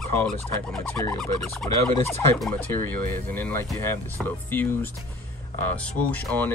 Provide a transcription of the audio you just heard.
Call this type of material, but it's whatever this type of material is. And then like you have this little fused swoosh on